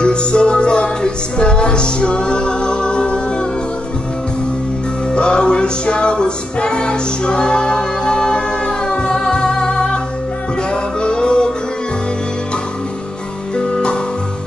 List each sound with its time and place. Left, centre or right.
0.0 s music: left
5.1 s music: left